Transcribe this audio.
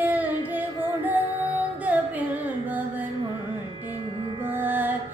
என்று உணர்ந்த பின்பவர் உண்டென்பார்.